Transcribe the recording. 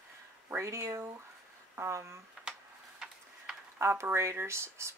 Radio operators.